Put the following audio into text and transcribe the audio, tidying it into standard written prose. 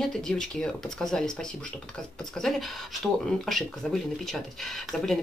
Девочки подсказали, спасибо, что подсказали, что ошибка, забыли напечатать. Забыли.